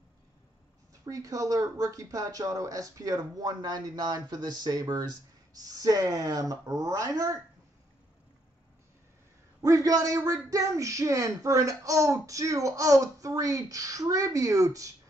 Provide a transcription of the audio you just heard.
Three-color rookie patch auto SP out of 199 for the Sabres, Sam Reinhart. We've got a redemption for an 0203 tribute.